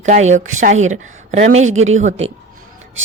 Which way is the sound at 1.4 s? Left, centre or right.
Right.